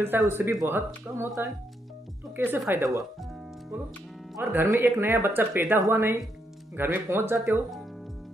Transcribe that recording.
मिलता है उससे भी बहुत कम होता है, तो कैसे फायदा हुआ बोलो? और घर में एक नया बच्चा पैदा हुआ नहीं, घर में पहुंच जाते हो।